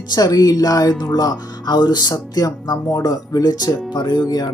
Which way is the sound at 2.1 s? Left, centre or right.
Left.